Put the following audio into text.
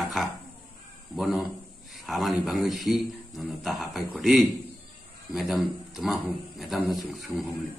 Kha bono samani bangwi si nono ta haphai khodi madam tma hu madam no chwng swng hwnmani.